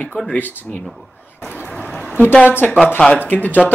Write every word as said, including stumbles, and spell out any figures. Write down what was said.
খানিকক্ষণ রেস্ট নিয়ে নেবো, এটা হচ্ছে কথা। কিন্তু যত